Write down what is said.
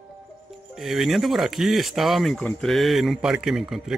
Viniendo por aquí me encontré en un parque, me encontré